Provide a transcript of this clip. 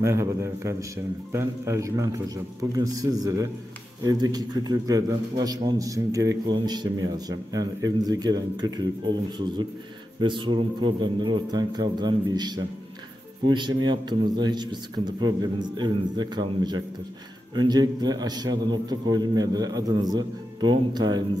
Merhaba değerli kardeşlerim, ben Ercüment Hoca. Bugün sizlere evdeki kötülüklerden ulaşmanız için gerekli olan işlemi yazacağım. Yani evinize gelen kötülük, olumsuzluk ve sorun problemleri ortadan kaldıran bir işlem. Bu işlemi yaptığımızda hiçbir sıkıntı probleminiz evinizde kalmayacaktır. Öncelikle aşağıda nokta koyduğum yerlere adınızı, doğum tarihinizi